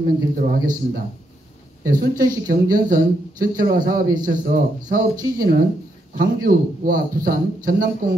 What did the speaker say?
설명드리도록 하겠습니다. 순천시 경전선 전철화 사업에 있어서 사업 취지는 광주와 부산, 전남권.